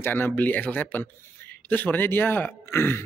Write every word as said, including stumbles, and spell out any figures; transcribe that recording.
Rencana beli X L tujuh itu sebenarnya dia.